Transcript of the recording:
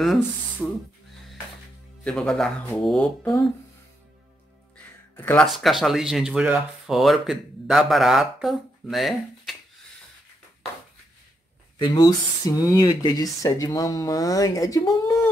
Lenço. Tem meu guarda-roupa. Aquelas caixas ali, gente, vou jogar fora, porque dá barata, né? Tem meu ursinho de mamãe. É de mamãe.